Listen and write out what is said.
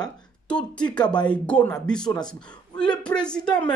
Totika baego na biso na nsima. Le président.